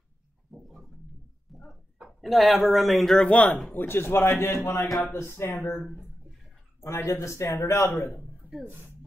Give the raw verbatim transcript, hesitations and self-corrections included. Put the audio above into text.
And I have a remainder of one, which is what I did when I got the standard, when I did the standard algorithm.